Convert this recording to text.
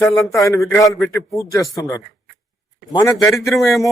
అంతా ఆయన విగ్రహాలు పెట్టి పూజ చేస్తున్నారు. మన దరిద్రం ఏమో.